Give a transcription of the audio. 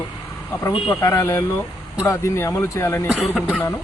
ప్రభుత్వ కార్యాలయాల్లో కూడా దీన్ని అమలు చేయాలని కోరుకుంటున్నాను.